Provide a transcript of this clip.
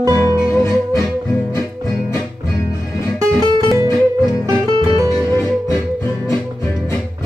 (no speech)